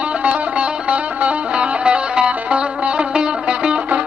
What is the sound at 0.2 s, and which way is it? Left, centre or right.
Music, right.